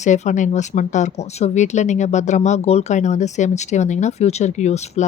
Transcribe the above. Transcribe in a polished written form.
சேஃபான இன்வெஸ்ட்மெண்ட்டாக இருக்கும். ஸோ வீட்டில் நீங்கள் பத்திரமா கோல்ட் காயினை வந்து சேமிச்சிட்டே வந்தீங்கன்னா ஃப்யூச்சருக்கு யூஸ்ஃபுல்லாக.